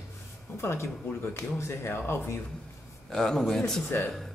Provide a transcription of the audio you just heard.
Vamos falar aqui pro público aqui, vamos ser real, ao vivo. Ah, não aguento. Seja sincero.